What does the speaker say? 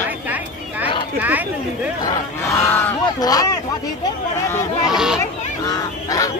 Cái là gì đấy? Mua thủa thịt đấy, mua đấy.